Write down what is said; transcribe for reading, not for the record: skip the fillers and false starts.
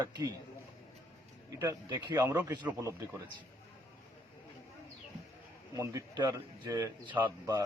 কি, এটা দেখে আমরাও কিছুটা উপলব্ধি করেছি। মন্দিরটার যে ছাদ বা